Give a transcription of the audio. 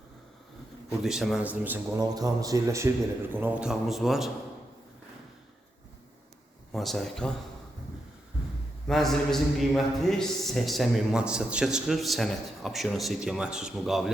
Burada isə mənzilimizin qonaq otağımız yerləşir. Belə bir qonaq otağımız var. Mozaika. Mənzilimizin qiyməti 80 min manat satışa çıxıb. Sənəd Abşeron City-yə məxsus müqavilə.